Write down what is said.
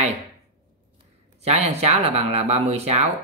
6 nhân 6 là bằng là 36.